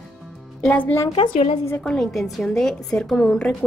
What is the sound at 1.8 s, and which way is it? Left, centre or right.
A woman's voice, centre.